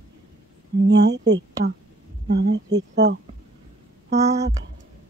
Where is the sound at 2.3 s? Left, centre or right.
Right.